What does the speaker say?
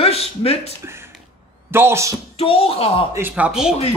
Fisch mit Dorsch. Dora. Ich hab Dori.